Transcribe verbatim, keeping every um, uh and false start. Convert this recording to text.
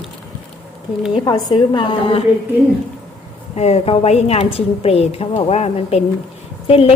ทีนี้พอซื้อมา ทำให้กิน เออเขาไว้งานชิงเปรตเขาบอกว่ามันเป็นเส้นเล็ก